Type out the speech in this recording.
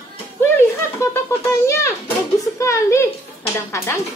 Wih, lihat kota-kotanya, bagus sekali. Kadang-kadang.